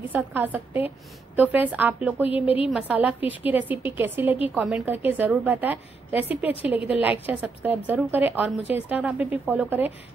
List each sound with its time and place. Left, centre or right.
0.1 s a woman's voice: centre
2.4 s a woman's voice: left
2.7 s a woman's voice: centre